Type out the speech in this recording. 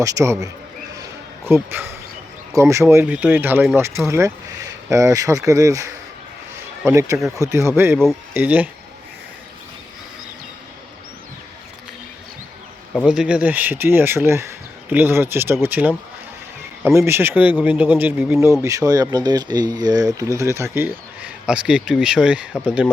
নষ্ট হবে। খুব কম সময়ের ভিতরে ঢালাই নষ্ট হলে সরকারের অনেক টাকা ক্ষতি হবে। এবং এই যে আপনাদেরকে সেটি আসলে তুলে ধরার চেষ্টা করছিলাম। আমি বিশেষ করে গোবিন্দগঞ্জের বিভিন্ন বিষয় আপনাদের এই তুলে ধরে থাকি। আজকে একটি বিষয় আপনাদের।